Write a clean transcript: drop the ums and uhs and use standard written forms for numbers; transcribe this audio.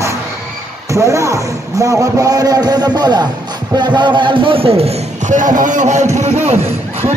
Wala. Nakakuha po kayo ni Arceo ng bola. Pinasa ko kay Almonte. Pinasa ko kay Sirigon.